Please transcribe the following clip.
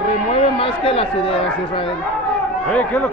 Remueve más que las ideas, Israel. Oye, ¿qué es lo